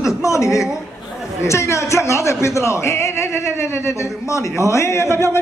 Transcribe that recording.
မှားနေတယ်။ ချိန်တန်အချက် 50 ပေးသလား။ အေး အေး မှားနေတယ်။ အော် အေး မပြော မ